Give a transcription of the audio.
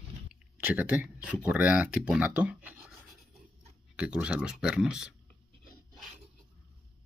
Chécate, su correa tipo nato, que cruza los pernos.